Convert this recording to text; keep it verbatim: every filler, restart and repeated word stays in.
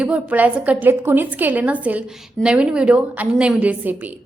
भोपळ्याचं cutlet कुणीच केले नसेल. नवीन व्हिडिओ आणि नवीन रेसिपी.